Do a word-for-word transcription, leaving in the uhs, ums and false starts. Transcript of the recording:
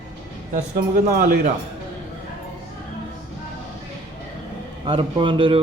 Next നമുക്ക് നാല് gram അരപ്പവന്റെ ഒരു.